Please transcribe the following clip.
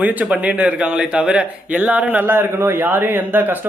முயற்சி பண்ணிட்டு இருக்காங்களே தவிர எல்லாரும் நல்லா இருக்கணும், யாரையும் எந்த கஷ்டம்.